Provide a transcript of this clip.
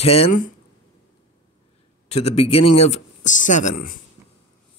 10 to the beginning of 7.